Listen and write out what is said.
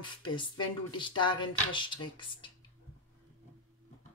Bist, wenn du dich darin verstrickst.